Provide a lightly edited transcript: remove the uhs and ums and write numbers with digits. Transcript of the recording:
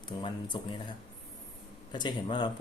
ถึงวันศุกร์นี้นะครับ ก็จะเห็นว่าเรา